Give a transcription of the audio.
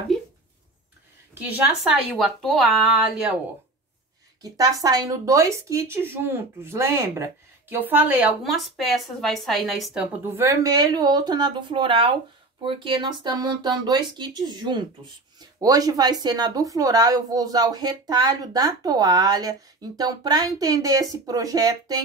Que já saiu a toalha, ó. Que tá saindo dois kits juntos, lembra? Que eu falei, algumas peças vai sair na estampa do vermelho, outra na do floral, porque nós estamos montando dois kits juntos. Hoje vai ser na do floral, eu vou usar o retalho da toalha. Então, para entender esse projeto, tem